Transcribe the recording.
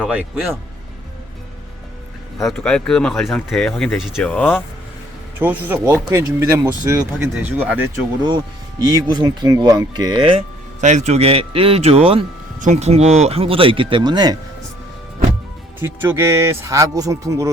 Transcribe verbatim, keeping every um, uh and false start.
들어가 있고요. 바닥도 깔끔한 관리 상태 확인되시죠? 조수석 walk-in 준비된 모습 확인되시고, 아래쪽으로 이 구 송풍구와 함께 사이드 쪽에 일 존 송풍구 한 구 더 있기 때문에 뒤쪽에 사 구 송풍구로.